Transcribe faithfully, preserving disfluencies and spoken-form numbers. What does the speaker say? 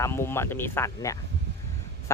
ามมุมมันจะมีสันเนี่ย